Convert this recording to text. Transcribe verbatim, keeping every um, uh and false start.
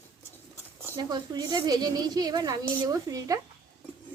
দেখো, সুজিটা ভেজে নিয়েছি, এবার নামিয়ে নেবো সুজিটা।